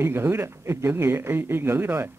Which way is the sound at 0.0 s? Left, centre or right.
Right.